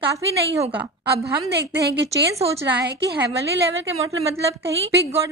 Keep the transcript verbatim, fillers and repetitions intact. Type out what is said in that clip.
काफी नहीं होगा। अब हम देखते हैं कि चेन सोच रहा है कि हेवनली लेवल के मॉर्टल मतलब कहीं बिग गॉड।